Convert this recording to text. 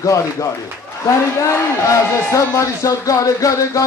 Gari, gari. Gari gari. As somebody shout, gari, gari, gari.